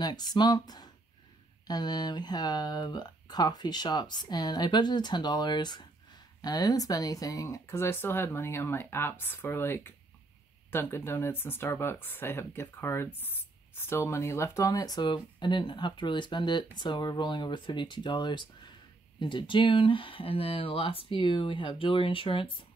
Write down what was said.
Next month. And then we have coffee shops, and I budgeted $10 and I didn't spend anything because I still had money on my apps for like Dunkin' Donuts and Starbucks. I have gift cards, still money left on it, so I didn't have to really spend it. So we're rolling over $32 into June. And then the last few, we have jewelry insurance.